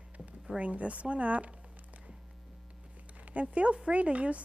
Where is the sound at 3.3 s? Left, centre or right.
Right.